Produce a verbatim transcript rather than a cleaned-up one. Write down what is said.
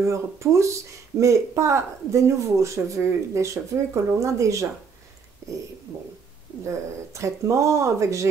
Repoussent, mais pas des nouveaux cheveux, les cheveux que l'on a déjà. Et bon, le traitement avec